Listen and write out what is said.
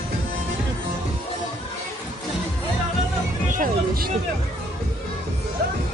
Şöyle işte.